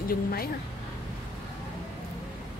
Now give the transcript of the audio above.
Dùng máy hả?